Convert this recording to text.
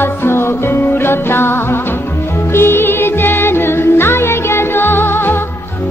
울었다. 이제는 나에게도.